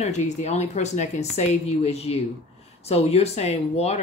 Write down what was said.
Energies, the only person that can save you is you. So you're saying water.